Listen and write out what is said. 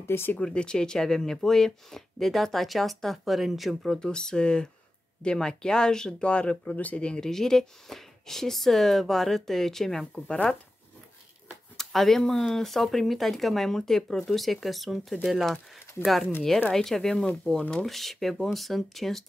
Desigur, de ceea ce avem nevoie. De data aceasta, fără niciun produs de machiaj, doar produse de îngrijire și să vă arăt ce mi-am cumpărat. S-au primit, adică mai multe produse că sunt de la Garnier. Aici avem bonul și pe bon sunt 500.